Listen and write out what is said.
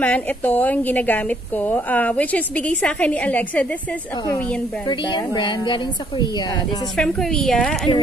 Ito yung ginagamit ko, which is bigay sa akin ni Alexa. This is a Korean brand ba? Korean brand, galing sa Korea. This is from Korea. Anong